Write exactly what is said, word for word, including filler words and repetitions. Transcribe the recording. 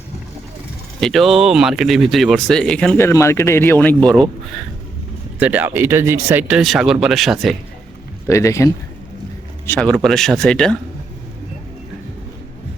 এটাও মার্কেটের ভিতরেই পড়ছে। এখানকার মার্কেটের এরিয়া অনেক বড়। তো এটা এটা যে সাইডটা সাগরপাড়ের সাথে, তো এই দেখেন সাগরপাড়ের সাথে এটা।